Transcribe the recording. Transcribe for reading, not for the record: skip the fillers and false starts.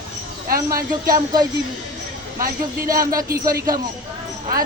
এখন মানুষকে কেমন কই দিব? মানুষকে দিলে আমরা কি করি খামো? আর।